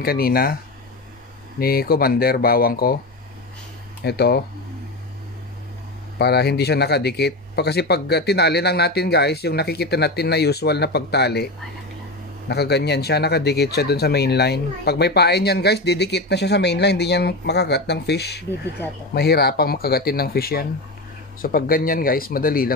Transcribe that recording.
Kanina ni Commander Bawang ko. Ito. Para hindi siya nakadikit. Kasi pag tinali lang natin guys, yung nakikita natin na usual na pagtali, nakaganyan siya, nakadikit siya dun sa main line. Pag may pain yan guys, didikit na siya sa main line, hindi yan makagat ng fish. Bibigat. Mahirapang makagatin ng fish yan. So pag ganyan guys, madali lang.